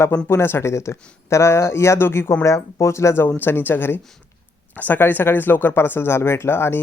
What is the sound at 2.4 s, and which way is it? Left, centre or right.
Speech, left.